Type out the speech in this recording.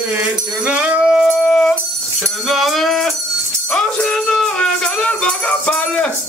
Chen nan, chen nan, oh chen nan, gade l pa ka pale.